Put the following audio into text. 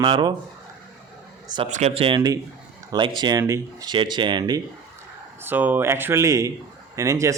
ఉన్నారో సబ్స్క్రైబ్ చేయండి, లైక్ చేయండి, షేర్ చేయండి. సో యాక్చువల్లీ నేనేం చేస్తాను.